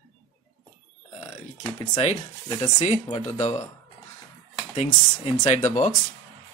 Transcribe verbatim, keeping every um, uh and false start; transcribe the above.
Uh, we'll keep it side. Let us see what are the things inside the box.